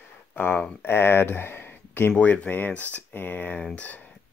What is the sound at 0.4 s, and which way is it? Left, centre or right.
Speech, left.